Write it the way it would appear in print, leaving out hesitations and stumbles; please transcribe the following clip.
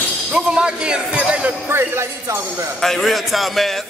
Google my kids and see if they look crazy like you talking about. Hey, real time, man.